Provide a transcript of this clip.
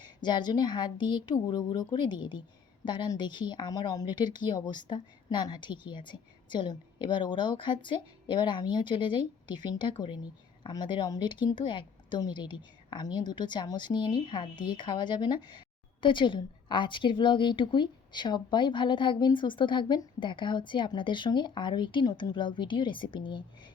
যার জন্যে হাত দিয়ে একটু গুঁড়ো গুঁড়ো করে দিয়ে দিই। দাঁড়ান দেখি আমার অমলেটের কী অবস্থা। না না, ঠিকই আছে। চলুন, এবার ওরাও খাচ্ছে, এবার আমিও চলে যাই, টিফিনটা করে নিই। আমাদের অমলেট কিন্তু একদমই রেডি। আমিও দুটো চামচ নিয়ে নিই, হাত দিয়ে খাওয়া যাবে না। তো চলুন, আজকের ব্লগ এইটুকুই। সবাই ভালো থাকবেন, সুস্থ থাকবেন। দেখা হচ্ছে আপনাদের সঙ্গে আরও একটি নতুন blog video recipe নিয়ে।